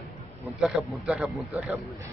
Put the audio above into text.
منتخب منتخب منتخب.